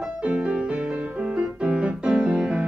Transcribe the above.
(no speech)